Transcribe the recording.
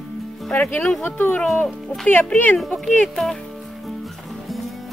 Para que en un futuro usted aprenda un poquito.